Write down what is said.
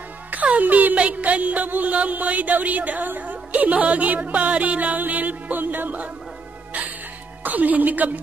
ꯈꯥꯝꯕꯤ ꯃꯩꯀꯟꯕꯕꯨ ꯉꯝꯃꯣꯏꯗꯧꯔꯤꯗ ꯏꯃꯥꯒꯤ ꯄꯥꯔꯤ ꯂꯥꯡꯂꯦꯟ ꯄꯨꯝꯅꯃꯛ꯫ ꯈꯣꯝꯂꯦꯟ ꯃꯤꯀꯞ।